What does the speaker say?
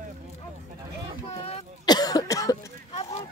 Et que avant.